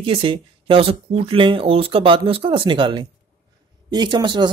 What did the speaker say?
तरीके से या उसे कूट लें और उसका बाद में उसका रस निकाल लें। एक चम्मच रस।